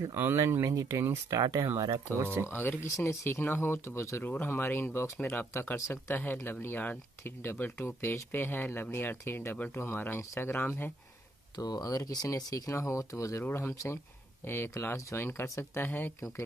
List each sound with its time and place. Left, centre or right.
0.1 s speech: right
2.4 s speech: left
4.2 s speech: left
5.0 s speech: left
11.5 s speech: left
13.4 s speech: left